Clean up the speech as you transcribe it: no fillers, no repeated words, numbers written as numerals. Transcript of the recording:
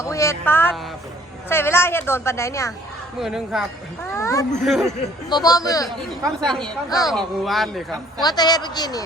ผู้เฮ็ดป้าดใช้เวลาเฮ็ดโดนปานใดเนี่ย มือหนึงครับ บ่พอมือ คำสั่งออกหมู่บ้านเลยครับ หัวแต่เฮ็ดเมื่อกี้นี่